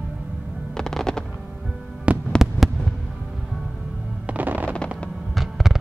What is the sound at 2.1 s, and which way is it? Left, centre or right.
Heart sounds, right.